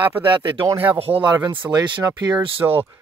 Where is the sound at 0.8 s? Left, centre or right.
Right.